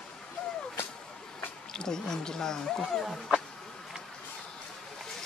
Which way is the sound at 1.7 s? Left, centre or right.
Centre.